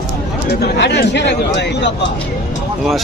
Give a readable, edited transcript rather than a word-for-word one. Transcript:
তোমার।